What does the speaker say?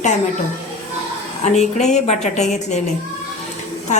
Tomato आणि इकडे हे बटाटे घेतलेले. तर.